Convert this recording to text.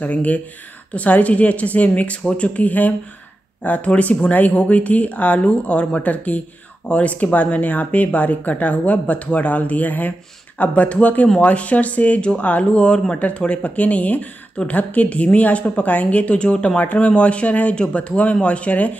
करेंगे। तो सारी चीज़ें अच्छे से मिक्स हो चुकी है। थोड़ी सी भुनाई हो गई थी आलू और मटर की, और इसके बाद मैंने यहाँ पे बारीक कटा हुआ बथुआ डाल दिया है। अब बथुआ के मॉइस्चर से जो आलू और मटर थोड़े पके नहीं हैं तो ढक के धीमी आंच पर पकाएंगे। तो जो टमाटर में मॉइस्चर है, जो बथुआ में मॉइस्चर है,